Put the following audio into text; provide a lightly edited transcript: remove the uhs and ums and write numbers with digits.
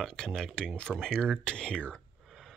Connecting from here to here.